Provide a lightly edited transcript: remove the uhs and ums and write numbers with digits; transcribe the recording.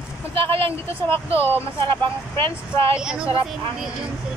Punta ka lang dito sa McDo, masarap ang french fries, masarap ang Yung.